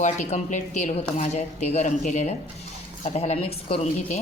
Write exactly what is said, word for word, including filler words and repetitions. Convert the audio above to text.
वाटी कंप्लीट तेल होतं माझ्या ते गरम केलेलं. आता ह्याला मिक्स करून घेते.